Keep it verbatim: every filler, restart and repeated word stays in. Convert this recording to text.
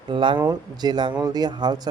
লাঙল, যে লাঙল দিয়ে হাল।